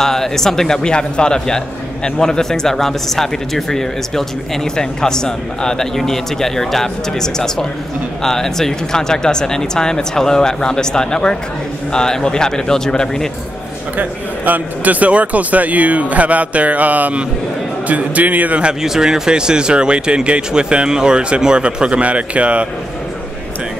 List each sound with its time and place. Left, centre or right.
0.0 s speech: centre
0.8 s speech: left
13.9 s a man's voice: right
18.8 s a man's voice: centre; by 22.7 s right